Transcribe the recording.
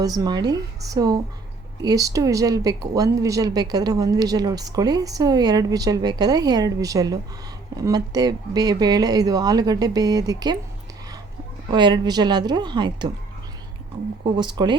Close ಮಾಡಿ. So ಎಷ್ಟು whistle ಬೇಕು, ಒಂದು ವಿಷಲ್ ಬೇಕಾದರೆ ಒಂದು ವಿಷಲ್ ಹೊಡೆಸ್ಕೊಳ್ಳಿ. ಸೊ ಎರಡು ವಿಷಲ್ ಬೇಕಾದರೆ ಎರಡು ವಿಷಲ್ಲು. ಮತ್ತು ಬೇಳೆ ಇದು ಆಲೂಗಡ್ಡೆ ಬೇಯೋದಕ್ಕೆ ಎರಡು ವಿಷಲ್ ಆದರೂ ಆಯಿತು, ಕೂಗಿಸ್ಕೊಳ್ಳಿ.